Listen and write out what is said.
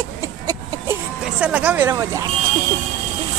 कैसा लगा मेरा मजाक?